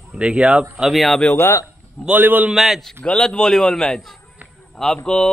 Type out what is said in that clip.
देखिए आप, अब यहाँ पे होगा वॉलीबॉल मैच, गलत वॉलीबॉल मैच। आपको।